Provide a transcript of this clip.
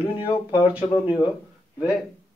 Bölünüyor, parçalanıyor ve